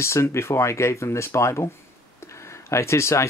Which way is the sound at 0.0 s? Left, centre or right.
Left.